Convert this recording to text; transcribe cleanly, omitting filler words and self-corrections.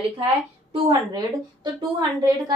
लिखा है 200, तो 200 का।